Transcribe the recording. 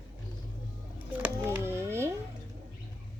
B.